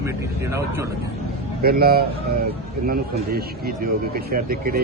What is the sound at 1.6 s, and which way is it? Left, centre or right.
A man's voice, right.